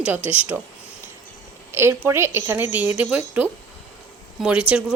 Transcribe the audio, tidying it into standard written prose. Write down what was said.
যথেষ্ট। এরপরে এখানে দিয়ে দেবো একটু মরিচের গুঁড়ো।